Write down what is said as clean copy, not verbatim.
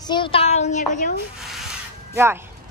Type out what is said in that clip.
Siêu to luôn nha cô chú. Rồi.